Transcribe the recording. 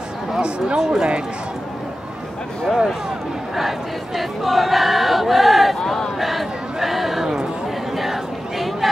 Snorlax. Yes. Practice this for hours, go round and round, and now we think.